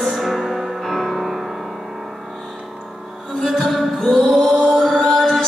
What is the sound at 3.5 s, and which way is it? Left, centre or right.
Music, centre.